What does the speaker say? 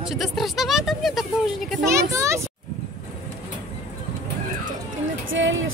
Что-то страшновато мне, давно уже не каталась. Είναι τέλειο.